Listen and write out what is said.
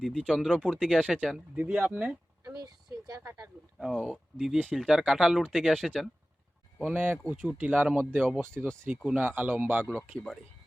দিদি চন্দ্রপুর থেকে এসেছেন। দিদি আপনি? আমি শিলচর কাটার রোড। ও, দিদি শিলচর কাঁঠালুর থেকে এসেছেন। অনেক উঁচু টিলার মধ্যে অবস্থিত শ্রীকোনা আলমবাগ লক্ষ্মীবাড়ি।